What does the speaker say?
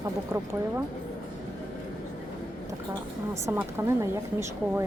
Або кропива. Така сама тканина, як мішковина.